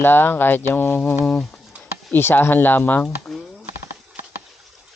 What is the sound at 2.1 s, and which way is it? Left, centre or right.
Speech, left.